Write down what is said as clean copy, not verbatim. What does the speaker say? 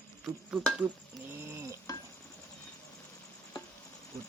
ปึ๊บปึ๊บปึ๊บนี่ อุด